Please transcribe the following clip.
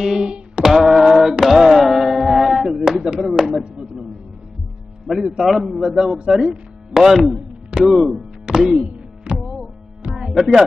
ప గ. ఇక్కడ రెండు దెబ్బలు మర్చిపోతున్నాం. మళ్ళీ తాళం వేద్దాం ఒకసారి. 1 2 3 గట్టిగా.